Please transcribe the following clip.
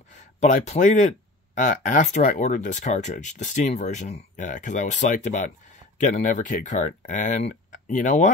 But I played it after I ordered this cartridge, the Steam version, because I was psyched about getting an Evercade cart. And you know what?